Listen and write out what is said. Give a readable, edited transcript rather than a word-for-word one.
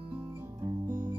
(no speech)